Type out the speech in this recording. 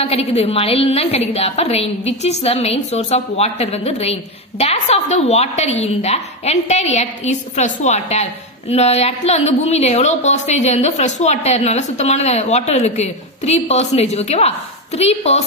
கிடைக்குது? மழையிலிருந்து தான் கிடைக்குது. அப்ப rain. Which is the main source of water வந்து rain. Dash of the water in the entire earth is fresh water. எர்த்ல வந்து பூமியில எவ்வளவு பர்சன்டேஜ் வந்து ஃப்ரெஷ் வாட்டர், நல்லா சுத்தமான வாட்டர் இருக்கு? 3%. ஓகேவா? 3.